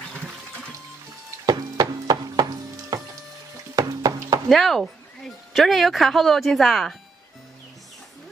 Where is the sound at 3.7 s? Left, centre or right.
Right.